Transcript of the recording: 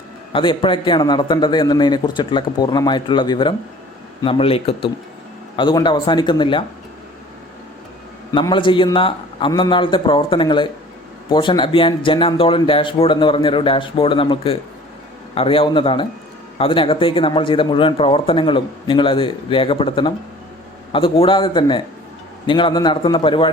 അത് എപ്പോഴൊക്കെയാണ് നടത്തേണ്ടത് എന്നതിനെക്കുറിച്ചിട്ടുള്ള പൂർണ്ണമായിട്ടുള്ള വിവരം നമ്മളിലേക്കെത്തും. അതുകൊണ്ട് അവസാനിക്കുന്നില്ല. നമ്മൾ ചെയ്യുന്ന അന്നന്നാളത്തെ പ്രവർത്തനങ്ങൾ, പോഷൻ അഭിയാൻ ജൻ ആന്തോളൻ ഡാഷ്ബോർഡ് എന്ന് പറഞ്ഞൊരു ഡാഷ്ബോർഡ് നമുക്ക് അറിയാവുന്നതാണ്. അതിനകത്തേക്ക് നമ്മൾ ചെയ്ത മുഴുവൻ പ്രവർത്തനങ്ങളും നിങ്ങളത് രേഖപ്പെടുത്തണം. അതുകൂടാതെ തന്നെ നിങ്ങളന്ന് നടത്തുന്ന പരിപാടി.